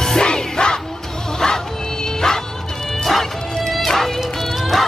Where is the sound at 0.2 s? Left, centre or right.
Left.